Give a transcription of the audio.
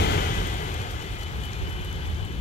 (no speech)